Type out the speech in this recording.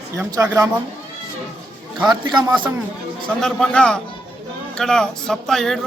ఎంచా గ్రామం కార్తీక మాసం సందర్భంగా ఇక్కడ సప్తా 7.